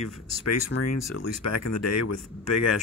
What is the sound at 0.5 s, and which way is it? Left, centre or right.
Speech, left.